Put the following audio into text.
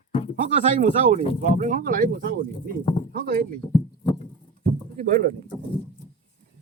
เขาก็ใส่หมูเศร้านี่สอบหนึงเขาก็ไหลหมูเศร้านี่นี่เขาก็เฮ็ดนี่ ที่เบิดเลยนี่